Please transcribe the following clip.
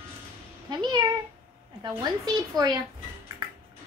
Come here. I got one seed for you.